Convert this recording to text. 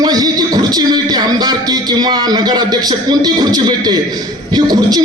ही जी खुर्ची मिळते, आमदारकी किंवा नगराध्यक्ष, कोणती खुर्ची मिळते, ही खुर्ची.